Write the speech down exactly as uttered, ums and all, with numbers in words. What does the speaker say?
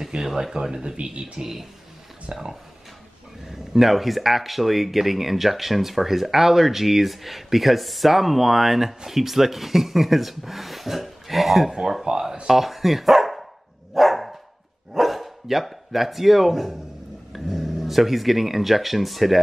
Like going to the V E T, so. No, he's actually getting injections for his allergies because someone keeps licking his... Well, all four paws. Oh, yeah. Yep, that's you. So he's getting injections today.